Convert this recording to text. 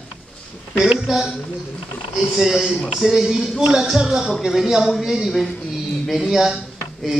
Pero esta se desvirtuó la charla porque venía muy bien y venía.